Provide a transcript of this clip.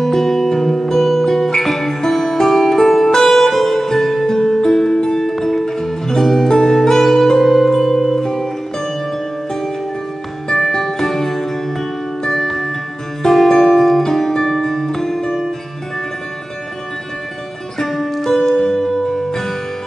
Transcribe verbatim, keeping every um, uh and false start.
(no speech)